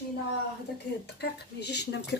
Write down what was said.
هنا هذاك الدقيق ما يجيش لنا.